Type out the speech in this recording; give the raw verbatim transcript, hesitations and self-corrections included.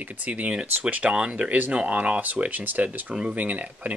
You can see the unit switched on. There is no on-off switch. Instead, just removing and putting